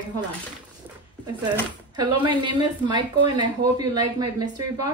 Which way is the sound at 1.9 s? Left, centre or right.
Centre.